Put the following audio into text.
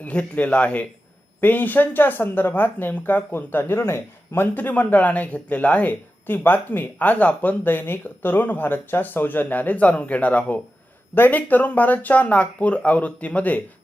घेतलेला आहे. पेन्शनच्या संदर्भात नेमका कोणता निर्णय मंत्रिमंडळाने घेतलेला आहे, ती बातमी आज आपण दैनिक तरुण भारतच्या सौजन्याने जाणून घेणार आहोत. दैनिक तरुण भारतच्या नागपूर आवृत्तीमध्ये.